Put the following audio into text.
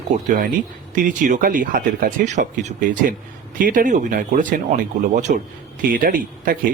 করতে হয়নি। তিনি চিরকালই হাতের কাছে সবকিছু পেয়েছেন। থিয়েটারে অভিনয় করেছেন অনেকগুলো বছর। থিয়েটারই তাকে